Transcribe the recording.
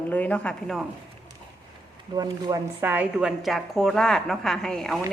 เลยเนาะค่ะพี่น้อง ด่วนด่วนสายด่วนจากโคราชเนาะค่ะให้เอา